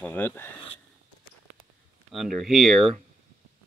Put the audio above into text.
Of it under here.